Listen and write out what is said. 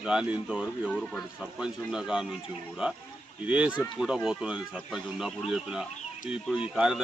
కానీ ఇంతవరకు ఎవరు సర్పంచ్ ఉన్న కాడ నుంచి కూడా ఇదే చెప్పుకుంటా పోతున్నాను. సర్పంచ్ ఉన్నప్పుడు చెప్పిన, ఇప్పుడు ఈ కార్యదర్శి.